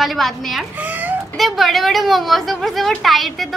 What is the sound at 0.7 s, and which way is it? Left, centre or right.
Chicken, right.